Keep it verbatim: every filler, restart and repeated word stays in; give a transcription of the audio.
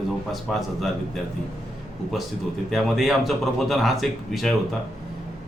जवळपास पाच हजार विद्यार्थी उपस्थित होते. त्यामध्येही आमचं प्रबोधन हाच एक विषय होता.